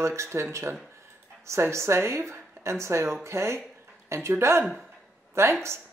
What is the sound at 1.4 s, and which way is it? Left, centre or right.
Speech, right.